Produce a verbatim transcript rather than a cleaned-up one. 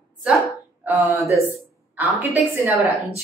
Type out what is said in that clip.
So, uh, this architects in our